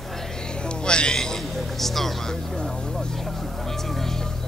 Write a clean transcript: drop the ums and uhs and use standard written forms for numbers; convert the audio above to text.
Way, Starman.